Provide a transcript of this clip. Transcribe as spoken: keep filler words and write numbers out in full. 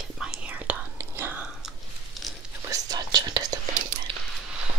Get my hair done, yeah. It was such a disappointment.